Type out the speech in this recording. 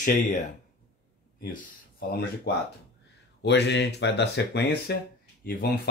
Cheia. Isso, falamos de quatro. Hoje a gente vai dar sequência e vamos